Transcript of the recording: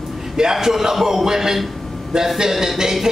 The actual number of women that said that they